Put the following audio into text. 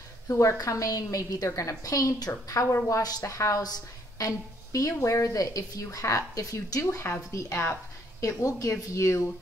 who are coming. Maybe they're going to paint or power wash the house. And be aware that if you do have the app, it will give you